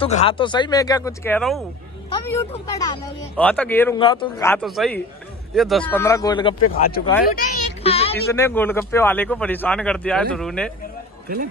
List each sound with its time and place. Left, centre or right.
0.0 s speech: centre
6.6 s speech: left
7.3 s speech: centre
8.4 s speech: centre